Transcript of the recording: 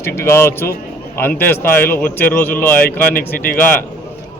District కావచ్చు, అంతే స్థాయిలో వచ్చే రోజుల్లో ఐకానిక్ సిటీగా.